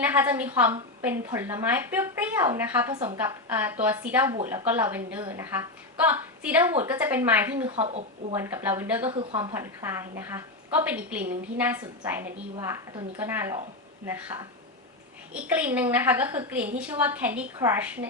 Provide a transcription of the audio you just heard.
นะคะจะมีความเป็นผลไม้เปรี้ยวๆนะคะ ผสมกับตัว cedarwood แล้วก็ลาเวนเดอร์นะคะ ก็ cedarwood ก็จะเป็นไม้ที่มีความอบอวลกับลาเวนเดอร์ก็คือความผ่อนคลายนะคะ ก็เป็นอีกกลิ่นหนึ่งที่น่าสนใจนะดีว่าตัวนี้ก็น่าลองนะคะ อีกกลิ่นหนึ่งนะคะก็คือกลิ่นที่ชื่อว่า Candy Crush นั่น